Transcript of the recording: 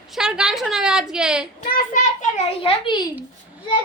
Sir গান শোনাবে আজকে। না স্যার, হেভি।